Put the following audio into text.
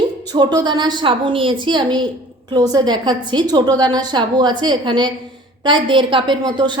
ছোটো দানার সাবু নিয়েছি, আমি ক্লোজে দেখাচ্ছি। ছোটো দানার সাবু আছে এখানে প্রায় 1.5 কাপের মতো।